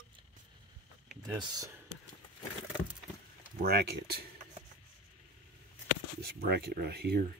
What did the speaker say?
This bracket right here.